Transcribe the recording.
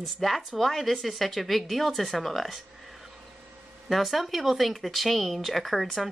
That's why this is such a big deal to some of us. Now, some people think the change occurred